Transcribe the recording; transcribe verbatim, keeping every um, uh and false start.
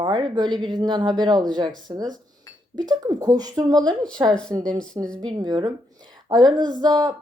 Böyle birinden haber alacaksınız. Bir takım koşturmaların içerisinde misiniz bilmiyorum. Aranızda.